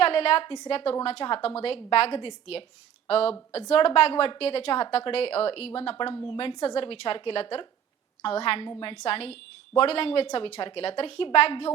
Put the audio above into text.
आलेल्या तिसऱ्या तरुणाच्या हातामध्ये एक बॅग दिसतीये. जड बॅग वाटतेय त्याच्या हाताकडे. इवन आपण मुवमेंटचा जर विचार केला तर, हँड मुवमेंटचा आणि बॉडी लँग्वेजचा विचार केला तर ही बॅग घेऊन.